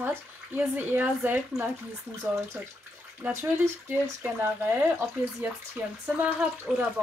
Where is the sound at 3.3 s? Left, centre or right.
Right.